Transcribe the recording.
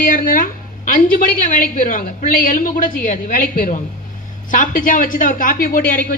இருந்ததுன்னா 5 மணிக்கெல்லாம் வேலைக்கு போயிடுவாங்க. பிள்ளை எலும்பு கூட செய்யாது, வேலைக்கு போயிடுவாங்க. சாப்பிட்டுச்சா வச்சுதான் ஒரு காப்பியை போட்டு இறக்கி.